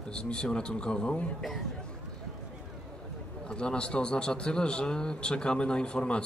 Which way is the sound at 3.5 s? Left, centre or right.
Left.